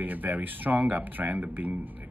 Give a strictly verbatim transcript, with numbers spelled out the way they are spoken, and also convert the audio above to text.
A very strong uptrend, been